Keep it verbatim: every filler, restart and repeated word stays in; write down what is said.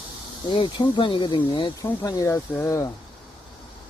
이게 총판이거든요. 총판이라서.